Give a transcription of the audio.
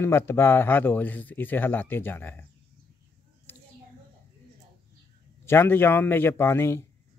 मरतबा हर रोज़ इसे हिलाते जाना है। चंद यौम में ये पानी।